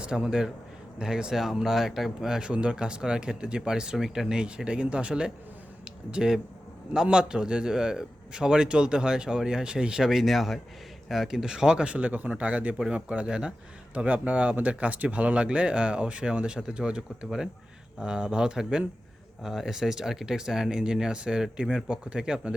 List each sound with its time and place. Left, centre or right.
0.0 s a man's voice: centre
2.5 s a man's voice: right